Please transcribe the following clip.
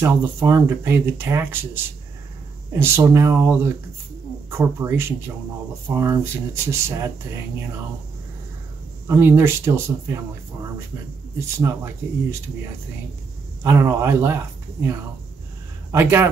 Sell the farm to pay the taxes. And so now all the corporations own all the farms, and it's a sad thing. I mean, there's still some family farms, but it's not like it used to be, I think. I don't know. I left. I got